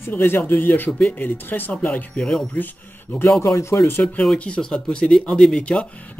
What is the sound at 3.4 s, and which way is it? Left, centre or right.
Speech, left.